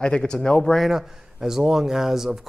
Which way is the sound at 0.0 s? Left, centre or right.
Centre.